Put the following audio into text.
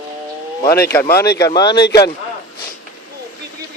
Mana ikan? Mana ikan? Mana ikan?